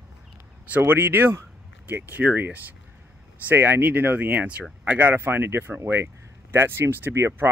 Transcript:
So what do you do? Get curious. Say, I need to know the answer. I got to find a different way. That seems to be a problem.